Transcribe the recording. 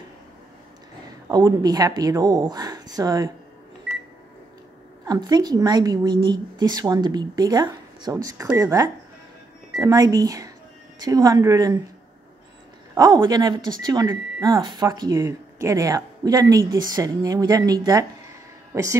I wouldn't be happy at all. So I'm thinking maybe we need this one to be bigger. So I'll just clear that. So maybe 200 and... Oh, we're going to have it just 200. Oh, fuck you. Get out. We don't need this setting there. We don't need that. We're